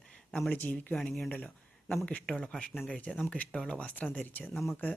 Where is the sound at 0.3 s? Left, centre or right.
Centre.